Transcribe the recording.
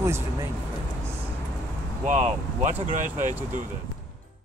Always remain friends. Wow, what a great way to do that.